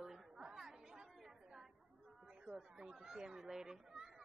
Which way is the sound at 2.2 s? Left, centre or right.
Centre.